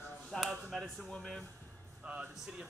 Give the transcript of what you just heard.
Shout out to Medicine Woman, the city of